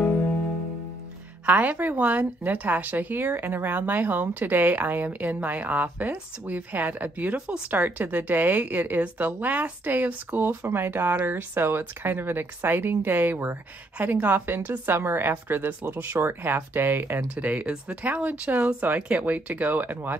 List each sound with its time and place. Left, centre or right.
1.4 s a woman's voice: right
17.4 s a woman's voice: right